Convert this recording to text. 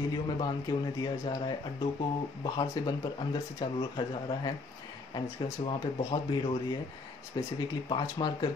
थैलियों में बांध के उन्हें दिया जा रहा है। अड्डों को बाहर से बंद पर अंदर से चालू रखा जा रहा है एंड इसकी वजह से वहाँ पे बहुत भीड़ हो रही है। Specifically 5 mark.